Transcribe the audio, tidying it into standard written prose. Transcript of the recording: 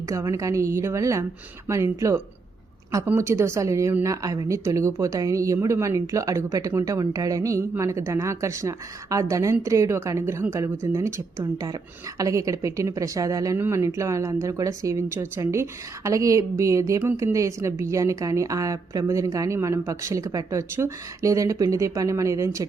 గవన్ కానీ వేయడం వల్ల మన ఇంట్లో అపముచ్య దోషాలు ఏమి ఉన్నా అవన్నీ తొలగిపోతాయని, యముడు మన ఇంట్లో అడుగు పెట్టకుండా ఉంటాడని, మనకు ధనాకర్షణ, ఆ ధనంత్రేయుడు ఒక అనుగ్రహం కలుగుతుందని చెప్తూ ఉంటారు. అలాగే ఇక్కడ పెట్టిన ప్రసాదాలను మన ఇంట్లో వాళ్ళందరూ కూడా సేవించవచ్చండి. అలాగే దీపం కింద వేసిన బియ్యాన్ని కానీ ఆ ప్రమిదని కానీ మనం పక్షులకి పెట్టవచ్చు. లేదంటే పిండి దీపాన్ని మనం ఏదైనా చెట్టు